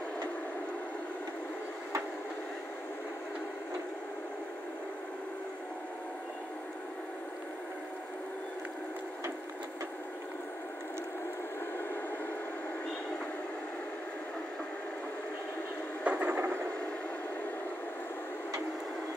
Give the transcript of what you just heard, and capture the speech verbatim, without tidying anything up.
(no speech)